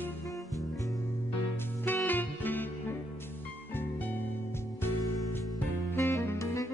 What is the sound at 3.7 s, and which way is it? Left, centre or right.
Music, left.